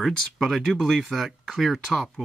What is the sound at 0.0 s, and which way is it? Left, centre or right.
Speech, centre.